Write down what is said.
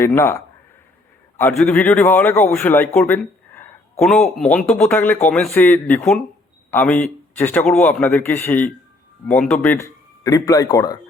না। আর যদি ভিডিওটি ভালো লাগে অবশ্যই লাইক করবেন। কোনো মন্তব্য থাকলে কমেন্টসে লিখুন, আমি চেষ্টা করব আপনাদেরকে সেই মন্তব্যের রিপ্লাই করার।